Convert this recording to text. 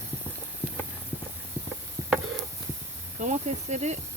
Domatesleri